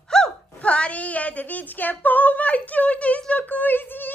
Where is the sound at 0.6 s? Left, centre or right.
Left.